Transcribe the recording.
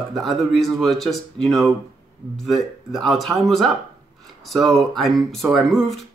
The other reasons were just, you know, our time was up. So I moved.